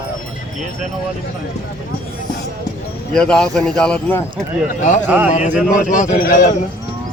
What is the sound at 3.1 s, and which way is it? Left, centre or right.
Speech, centre.